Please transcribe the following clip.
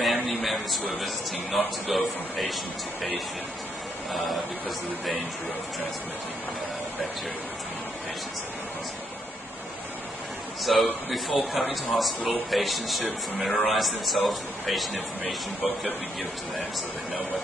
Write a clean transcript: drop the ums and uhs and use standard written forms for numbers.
Family members who are visiting not to go from patient to patient because of the danger of transmitting bacteria between patients in the hospital. So before coming to hospital, patients should familiarize themselves with the patient information booklet we give to them so they know what